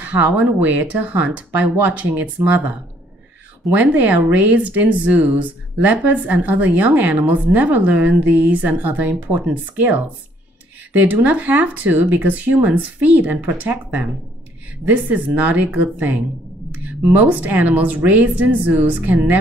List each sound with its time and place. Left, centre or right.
0.0 s speech: right
3.7 s speech: right
11.0 s speech: right